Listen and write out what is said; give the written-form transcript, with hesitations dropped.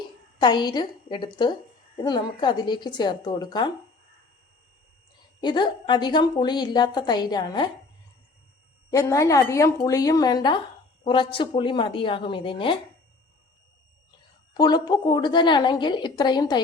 തൈര് എടുത്ത് ഇത് നമുക്ക് അതിലേക്ക് ചേർത്ത് കൊടുക്കാം. ഇത് അധികം പുളിയില്ലാത്ത തൈരാണ്. എന്നാൽ അധികം പുളിയും വേണ്ട, കുറച്ച് പുളി മതിയാകും ഇതിന്. പുളിപ്പ് കൂടുതലാണെങ്കിൽ ഇത്രയും തൈര്.